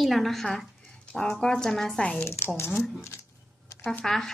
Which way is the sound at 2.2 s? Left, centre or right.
Left.